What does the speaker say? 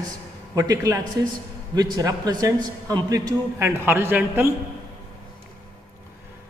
Vertical axis, which represents amplitude, and horizontal.